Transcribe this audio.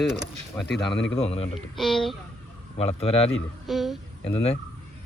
മറ്റേ ഇതാണെന്ന് എനിക്ക് തോന്നുന്നു കണ്ടിട്ട്. ഏത്? വളർത്തു വരാലില്ലേ? എന്തെന്നേ?